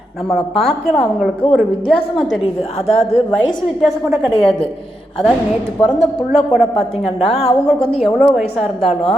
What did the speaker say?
நம்மளை பார்க்கல அவங்களுக்கு ஒரு வித்தியாசமாக தெரியுது. அதாவது வயசு வித்தியாசம் கூட கிடையாது. அதாவது நேற்று பிறந்த புள்ள கூட பார்த்திங்கன்னா அவங்களுக்கு வந்து எவ்வளோ வயசாக இருந்தாலும்.